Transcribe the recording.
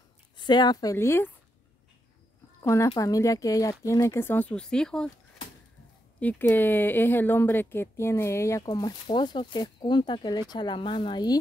Sea feliz con la familia que ella tiene, que son sus hijos, y que es el hombre que tiene ella como esposo, que es Kunta, que le echa la mano ahí.